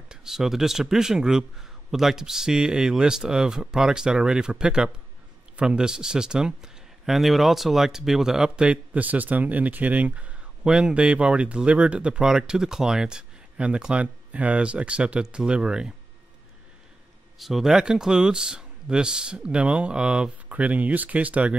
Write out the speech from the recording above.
So the distribution group would like to see a list of products that are ready for pickup from this system, and they would also like to be able to update the system indicating when they've already delivered the product to the client and the client has accepted delivery. So that concludes this demo of creating a use case diagram.